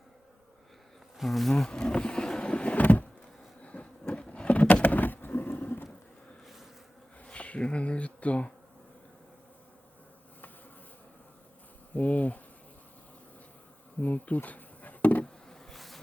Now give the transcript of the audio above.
А ну. Що він літа? О, ну тут.